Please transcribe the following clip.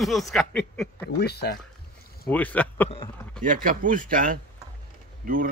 Z wąskami. Łysa. Łysa. Jak kapusta.